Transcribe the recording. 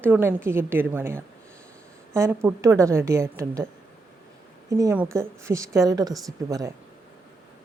കൊണ്ട് എനിക്ക് കിട്ടിയൊരു പണിയാണ്. അങ്ങനെ പുട്ട് ഇവിടെ റെഡി ആയിട്ടുണ്ട്. ഇനി നമുക്ക് ഫിഷ് കറിയുടെ റെസിപ്പി പറയാം.